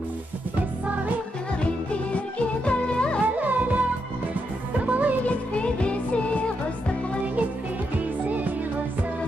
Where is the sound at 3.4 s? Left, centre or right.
Right.